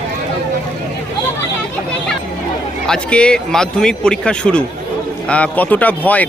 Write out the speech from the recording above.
আজকে মাধ্যমিক পরীক্ষা শুরু, কতটা ভয়?